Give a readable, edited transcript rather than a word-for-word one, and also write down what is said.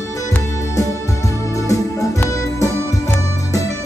(no speech)